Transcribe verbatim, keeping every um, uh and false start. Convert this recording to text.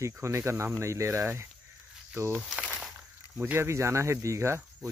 ठीक होने का नाम नहीं ले रहा है। तो मुझे अभी जाना है दीघा। वो।